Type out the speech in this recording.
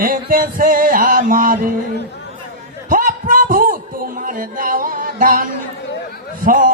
দেশে আমারে। হ প্রভু, তোমার দেওয়া দান।